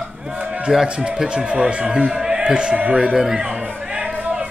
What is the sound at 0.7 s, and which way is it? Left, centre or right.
A man's voice, centre.